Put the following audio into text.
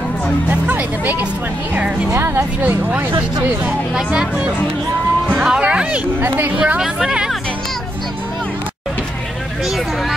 That's probably the biggest one here. Yeah, that's really orange too. You like that one? All right. I think we're all set. These are